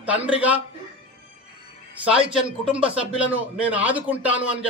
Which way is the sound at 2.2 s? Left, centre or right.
Right.